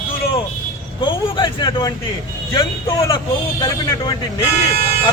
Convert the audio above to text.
లడ్డూలో కొవ్వు కలిసినటువంటి జంతువుల కొవ్వు కలిపినటువంటి నెయ్యి.